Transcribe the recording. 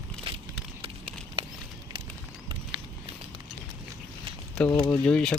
તો જોઈ શકો.